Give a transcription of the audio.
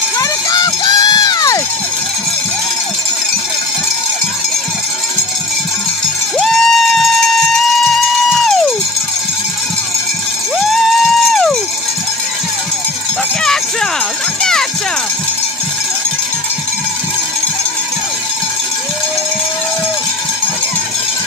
Way to go, guys! Woo! Woo! Look at ya! Look at ya!